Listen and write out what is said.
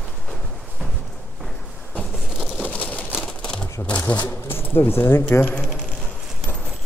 Proszę bardzo. Do widzenia, dziękuję.